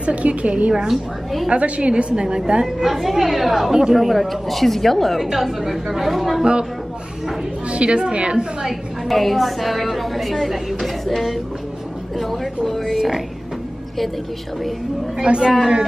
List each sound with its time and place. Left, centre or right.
0.0 s a woman's voice: right
0.8 s a woman's voice: centre
1.5 s a woman's voice: right
2.8 s a woman's voice: centre
7.7 s a woman's voice: right
8.6 s a woman's voice: centre
12.6 s a woman's voice: centre
15.2 s a woman's voice: right